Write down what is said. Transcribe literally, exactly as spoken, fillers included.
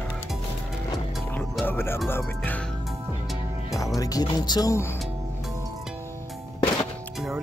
I love it, I love it. Y'all better get in tune. We already.